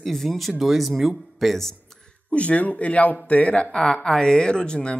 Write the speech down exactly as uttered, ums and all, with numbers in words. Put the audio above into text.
E vinte e dois mil pés. O gelo ele altera a aerodinâmica.